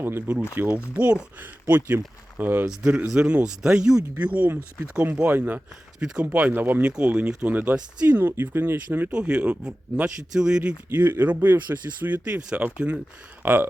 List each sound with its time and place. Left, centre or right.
0.0 s speech: right
2.4 s speech: right
2.6 s speech: centre
4.4 s speech: right
9.1 s speech: centre
10.8 s speech: right